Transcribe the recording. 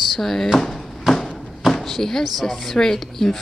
So she has the thread in